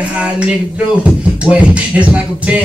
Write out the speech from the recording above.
How a nigga do? Wait, it's like a bed.